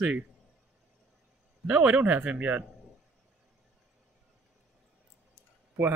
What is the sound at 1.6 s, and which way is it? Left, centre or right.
Speech, right.